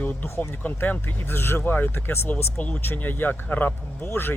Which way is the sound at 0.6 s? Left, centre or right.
Left.